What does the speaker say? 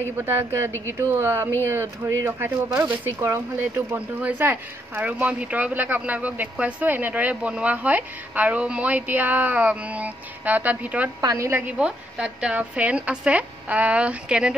লাগিব, তাক ডিগ্ৰীটো আমি ধৰি ৰখাই থ'ব পাৰোঁ। বেছি গৰম হ'লে এইটো বন্ধ হৈ যায়। আৰু মই ভিতৰবিলাক আপোনালোকক দেখুৱাইছোঁ, এনেদৰে বনোৱা হয়। আৰু মই এতিয়া তাত ভিতৰত পানী লাগিব, তাত ফেন আছে কেনেদৰে।